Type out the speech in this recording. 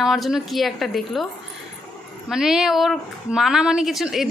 নেওয়ার জন্য কি একটা দেখলো, মানে ওর মানামানি কিছু।